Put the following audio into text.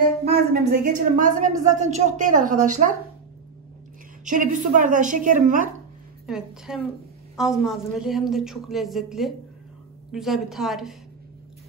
Malzememize geçelim. Malzememiz zaten çok değil arkadaşlar. Şöyle bir su bardağı şekerim var. Evet, hem az malzemeli hem de çok lezzetli. Güzel bir tarif.